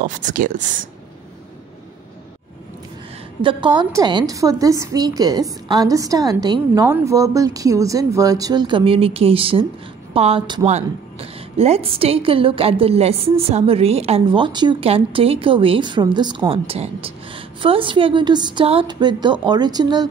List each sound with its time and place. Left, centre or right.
0.0 s a woman's voice: right
3.4 s a woman's voice: centre